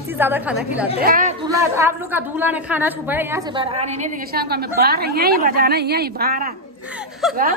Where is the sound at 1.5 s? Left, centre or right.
Centre; by 7.6 s right.